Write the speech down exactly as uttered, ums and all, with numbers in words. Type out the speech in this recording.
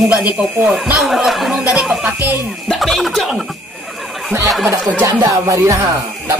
Muga de koko, nau aku nong dari ko pakai. Dak bencong. Nak aku madah ko janda Marina. Dak.